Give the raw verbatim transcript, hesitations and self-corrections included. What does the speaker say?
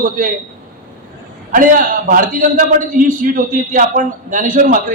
होते आणि भारतीय जनता पार्टीची ही सीट होती, ती आपण ज्ञानेश्वर म्हात्रे.